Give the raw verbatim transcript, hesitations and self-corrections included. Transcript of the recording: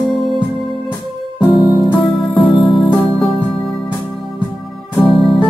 (no speech)